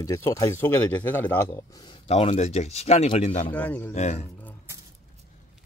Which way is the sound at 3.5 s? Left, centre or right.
Centre.